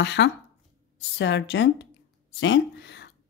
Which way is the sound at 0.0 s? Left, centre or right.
Left.